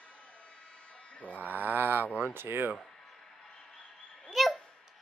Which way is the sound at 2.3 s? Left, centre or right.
Right.